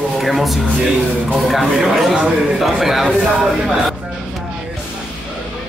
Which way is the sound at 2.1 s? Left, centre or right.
Centre.